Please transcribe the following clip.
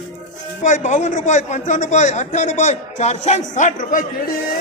रुपये, 52 रुपये, 55 रुपये, 58 रुपये, 460 रुपये केडी.